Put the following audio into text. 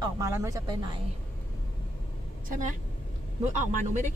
ออกมาแล้วนุ้ยจะไปไหน ใช่ไหม นุ้ยออกมานุ้ยไม่ได้